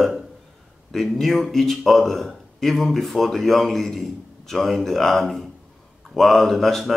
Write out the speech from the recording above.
They knew each other even before the young lady joined the army, while the National.